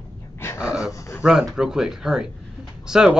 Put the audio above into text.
Uh-oh. Run real quick. Hurry. So.